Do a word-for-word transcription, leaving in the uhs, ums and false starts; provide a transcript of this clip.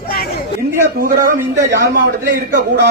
இந்திய தூதரகம் இந்த யாழ் மாவட்டத்திலே இருக்கக்கூடாது.